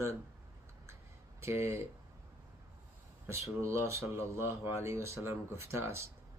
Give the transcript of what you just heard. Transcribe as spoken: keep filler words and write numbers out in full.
که رسول الله صلی الله علیه و سلم گفته است.